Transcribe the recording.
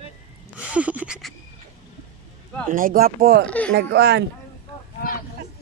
Nay gwapo, nagkuan.